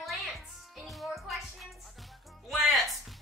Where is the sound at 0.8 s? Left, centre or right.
Centre.